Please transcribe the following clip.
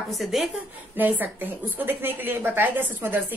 उसे देख नहीं सकते हैं। उसको देखने के लिए बताया गया सूक्ष्मदर्शी।